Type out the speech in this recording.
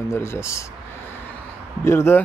Göndereceğiz. Bir de.